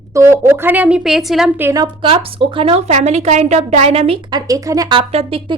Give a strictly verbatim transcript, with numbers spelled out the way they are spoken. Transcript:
তো ওখানে আমি পেয়েছিলাম ten of cups, ওখানেও family kind of dynamic, আর এখানে আপনার দিক থেকে।